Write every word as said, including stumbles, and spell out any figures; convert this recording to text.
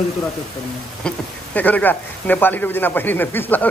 तोरा चक्कर में। एकर एकरा नेपाली लोग जेना पहिरी ने पिछला।